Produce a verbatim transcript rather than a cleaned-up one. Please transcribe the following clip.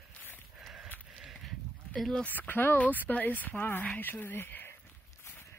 It looks close, but it's far actually.